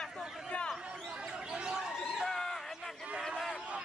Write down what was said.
Enak kita enak.